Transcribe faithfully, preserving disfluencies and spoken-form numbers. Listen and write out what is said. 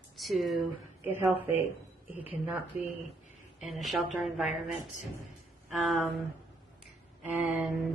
To get healthy, he cannot be in a shelter environment. Um, and.